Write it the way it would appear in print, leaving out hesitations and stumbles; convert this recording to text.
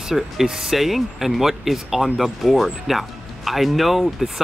Is saying and what is on the board. Now, I know the